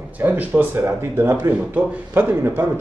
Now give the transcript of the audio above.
Ajde što se radi, da napravimo to, pada mi na pamet.